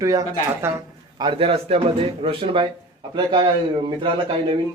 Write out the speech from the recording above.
भेटूया आता अर्ध्या रस्त्यामध्ये. रोशनभाई, आपल्या काय मित्रांना काही नवीन.